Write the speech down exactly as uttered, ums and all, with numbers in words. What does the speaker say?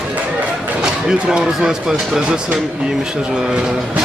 Jutro mam rozmowę z panem prezesem i myślę, że